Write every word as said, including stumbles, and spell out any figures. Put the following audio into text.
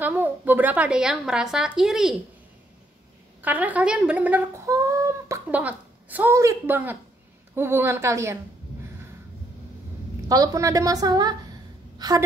Kamu beberapa ada yang merasa iri karena kalian bener-bener kompak banget, solid banget hubungan kalian. Kalaupun ada masalah,